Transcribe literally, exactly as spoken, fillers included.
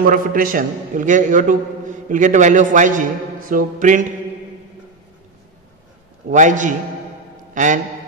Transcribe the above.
Number of iteration, you'll get you have to you'll get the value of Y G. So print Y G and.